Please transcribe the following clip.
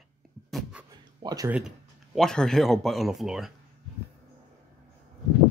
Watch her hit her butt on the floor.